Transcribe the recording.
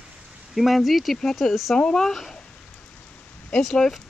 Wie man sieht, die Platte ist sauber. Es läuft.